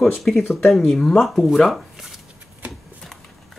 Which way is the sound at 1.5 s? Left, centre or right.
Centre.